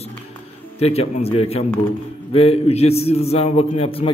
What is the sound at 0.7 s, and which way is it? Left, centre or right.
A man's voice, left.